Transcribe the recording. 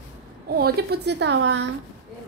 我就不知道啊。